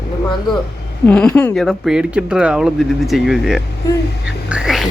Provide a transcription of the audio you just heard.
എടാ പേടിക്കണ്ട, അവളെ ഇത് ചെയ്യൂല.